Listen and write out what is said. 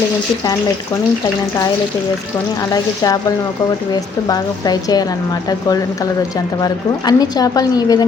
వెలిగించి ప్యాన్ పెట్టుకొని తగినంత ఆయిల్ అయితే వేసుకొని అలాగే చేపలను ఒక్కొక్కటి వేస్తూ బాగా ఫ్రై చేయాలన్నమాట, గోల్డెన్ కలర్ వచ్చేంత వరకు. అన్ని చేపలను ఈ విధంగా.